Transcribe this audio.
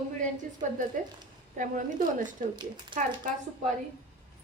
पिढ्यांचीच पद्धत आहे, त्यामुळे मी दोनच ठेवते. खारका, सुपारी.